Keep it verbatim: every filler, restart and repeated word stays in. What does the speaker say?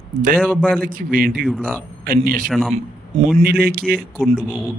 ദേവബാലയ്ക്ക് വേണ്ടിയുള്ള അന്വേഷണം മുന്നിലേക്ക് കൊണ്ടുപോവുക.